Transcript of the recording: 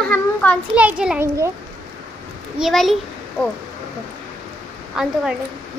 हम कौन सी लाइट जलाएंगे? ये वाली? ओ ऑन तो कर लो।